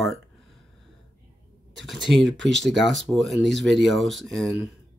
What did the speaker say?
To continue to preach the gospel in these videos and